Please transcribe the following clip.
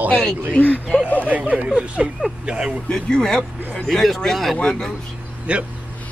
Hagley. Al Hagley was the suit guy. Did you help He just decorate the died, didn't he? windows? Yep.